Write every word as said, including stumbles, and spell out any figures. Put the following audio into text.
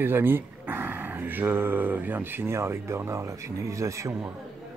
Les amis, je viens de finir avec Bernard la finalisation.